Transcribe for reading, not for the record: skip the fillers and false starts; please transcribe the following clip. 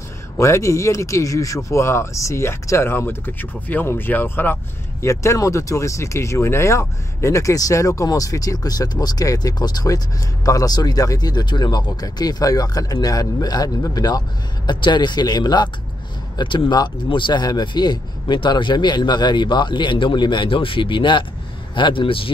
وهذه هي اللي كيجيو يشوفوها السياح كثار، هما دوك تشوفوا فيهم. ومن جهة أخرى il y a tellement de touristes اللي كيجيو هنايا لأن كيسالوا comment se fait-il que cette mosquée a été construite par la solidarité de tous les Marocains؟ كيف يعقل ان هذا المبنى التاريخي العملاق تم المساهمة فيه من طرف جميع المغاربة اللي عندهم واللي ما عندهمش في بناء هذا المسجد؟